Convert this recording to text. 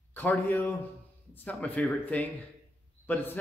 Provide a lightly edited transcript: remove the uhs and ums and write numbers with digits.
Cardio, it's not my favorite thing, but it's